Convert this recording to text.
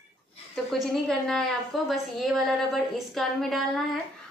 तो कुछ नहीं करना है आपको, बस ये वाला रबड़ इस कान में डालना है।